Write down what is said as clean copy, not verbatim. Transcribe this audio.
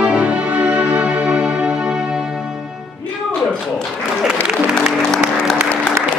Beautiful.